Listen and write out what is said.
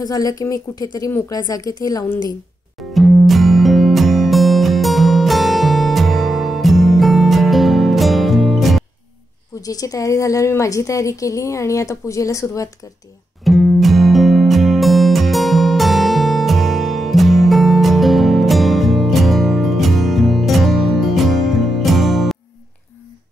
झालं की मी कुठेतरी मोकळ्या जागेत हे लावून देईन. पूजेची तयारी झाल्यावर मी माझी तयारी केली आणि आता पूजेला सुरुवात करते.